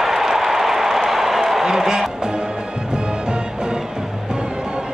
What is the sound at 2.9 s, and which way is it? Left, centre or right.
Music, right.